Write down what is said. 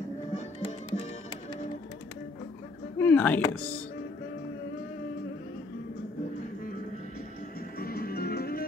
Nice.